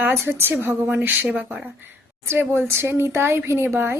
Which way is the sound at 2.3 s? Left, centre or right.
Right.